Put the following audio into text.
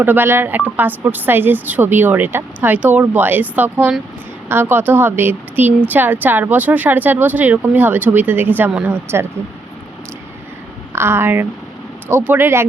ছোটোবেলার একটা পাসপোর্ট সাইজের ছবি ওর এটা। হয়তো ওর বয়স তখন কত হবে, 3, 4, 4 বছর, 4.5 বছর এরকমই হবে ছবিতে দেখে যা মনে হচ্ছে আর কি। আর ওপরের এক।